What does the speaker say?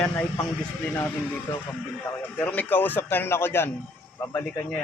Yan ay pang-display natin dito, pambinta ko yan. Pero may kausap na rin ako dyan. Babalikan niya.